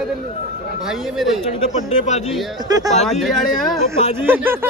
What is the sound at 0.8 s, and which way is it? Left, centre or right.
Speech, centre.